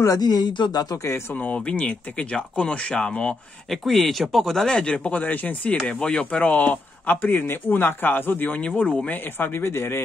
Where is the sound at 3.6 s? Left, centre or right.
Centre.